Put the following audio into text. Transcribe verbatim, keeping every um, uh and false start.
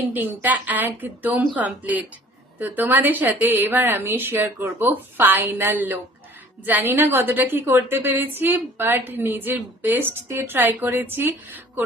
পেন্টিংটা একদম কমপ্লিট। তো তোমাদের সাথে এবার আমি শেয়ার করব ফাইনাল লুক। জানি না কতটা কি করতে পেরেছি, বাট নিজের বেস্ট দিয়ে ট্রাই করেছি।